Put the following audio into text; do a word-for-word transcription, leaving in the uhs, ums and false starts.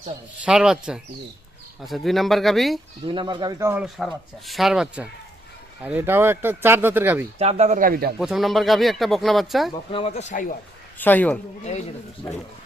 ষাঁড় বাচ্চা। জি। আচ্ছা, দুই নাম্বার গাভী? দুই নাম্বার গাভিটা হলো ষাঁড় বাচ্চা। ষাঁড় বাচ্চা। আর এটাও একটা চার দাঁতের গাভী। চার দাঁতের গাভিটা। প্রথম নাম্বার গাভী একটা বকনা বাচ্চা। বকনা বাচ্চা, সাইওয়াল। শাহিওয়াল। এই যে দেখুন, সাইওয়াল।